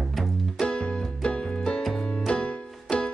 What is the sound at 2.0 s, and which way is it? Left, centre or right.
Music, centre.